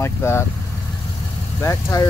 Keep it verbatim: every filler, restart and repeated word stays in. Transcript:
Like that. Back tire.